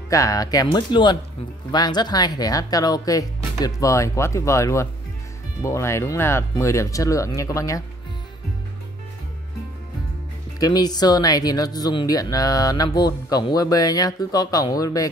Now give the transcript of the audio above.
Cả kèm mic luôn, vang rất hay để hát karaoke, tuyệt vời, quá tuyệt vời luôn. Bộ này đúng là 10 điểm chất lượng nha các bác nhé. Cái mixer này thì nó dùng điện 5V, cổng USB nhá, cứ có cổng USB.